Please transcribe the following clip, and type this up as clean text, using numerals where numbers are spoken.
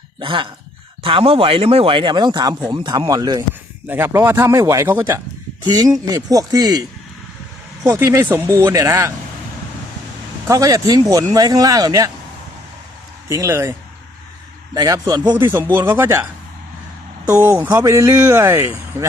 นะฮะ ถามว่าไหวหรือไม่ไหวเนี่ยไม่ต้องถามผมถามหม่อนเลยนะครับ เพราะว่าถ้าไม่ไหวเขาก็จะทิ้งนี่พวกที่ไม่สมบูรณ์เนี่ยนะฮะ เขาก็จะทิ้งผลไว้ข้างล่างแบบเนี้ย ทิ้งเลย นะครับ ส่วนพวกที่สมบูรณ์เขาก็จะ โตของเขาไปเรื่อยๆเห็นไหม